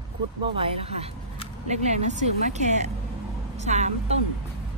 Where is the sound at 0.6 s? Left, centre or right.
Centre.